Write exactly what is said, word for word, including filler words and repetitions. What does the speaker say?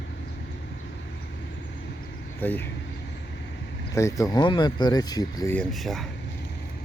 Та й, та й того ми перечіплюємося.